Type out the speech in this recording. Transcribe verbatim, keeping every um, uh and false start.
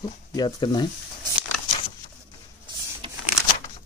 याद करना है।